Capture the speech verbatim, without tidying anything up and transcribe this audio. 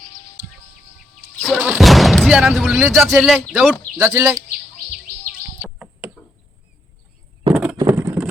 জিয়া নামতে বলি যা ছেলে, যা উঠ, যা ছেলে।